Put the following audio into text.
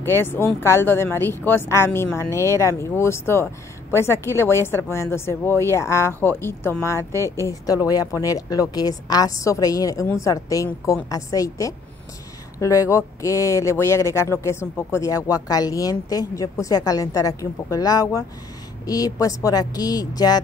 Que es un caldo de mariscos a mi manera, a mi gusto. Pues aquí le voy a estar poniendo cebolla, ajo y tomate. Esto lo voy a poner lo que es a sofreír en un sartén con aceite. Luego que le voy a agregar lo que es un poco de agua caliente. Yo puse a calentar aquí un poco el agua. Y pues por aquí ya